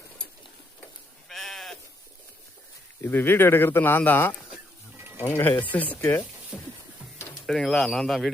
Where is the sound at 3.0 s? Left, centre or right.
Left.